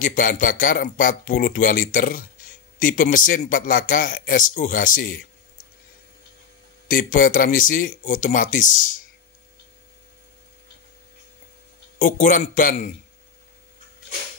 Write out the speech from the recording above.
Bahan bakar 42 liter, tipe mesin 4 laka SOHC, tipe transmisi otomatis. Ukuran ban.